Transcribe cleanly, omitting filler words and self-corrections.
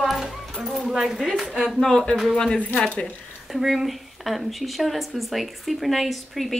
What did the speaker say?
One room like this, and now everyone is happy. The room she showed us was like super nice, pretty basic.